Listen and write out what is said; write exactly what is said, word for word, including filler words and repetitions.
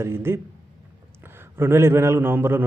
జరిగింది. రెండు వేల ఇరవై నాలుగు నవంబర్లో.